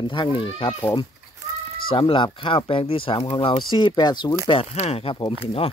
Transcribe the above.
ทางนี้ครับผม สำหรับข้าวแปลงที่ 3 ของเรา 48085 ครับผม เห็นเนาะ